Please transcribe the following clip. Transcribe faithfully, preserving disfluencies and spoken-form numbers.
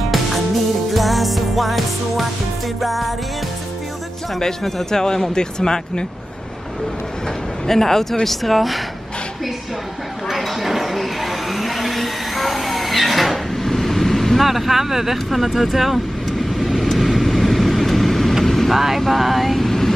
I need a glass of wine so I can fit right in to feel the We zijn bezig met het hotel helemaal dicht te maken nu. En de auto is er al. Nou, daar gaan we weg van het hotel. Bye bye.